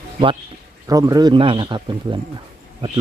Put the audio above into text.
วัดร่มรื่นมากนะครับเพื่อนๆวัด